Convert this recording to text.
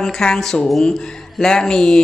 อนข้างสูง และมี